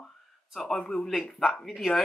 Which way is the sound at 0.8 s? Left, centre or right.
Left.